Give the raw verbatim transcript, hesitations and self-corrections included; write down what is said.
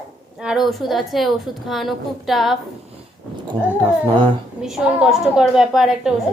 আরও ওষুধ আছে, ওষুধ খাওয়ানো খুব টাফ। কোনো টাফ না। ভীষণ কষ্টকর ব্যাপার একটা ওষুধ।